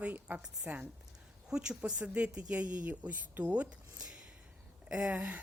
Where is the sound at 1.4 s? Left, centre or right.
Centre.